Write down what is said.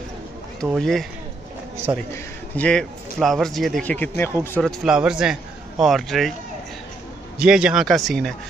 तो ये फ्लावर्स, ये देखिए कितने खूबसूरत फ्लावर्स हैं और ये यहाँ का सीन है।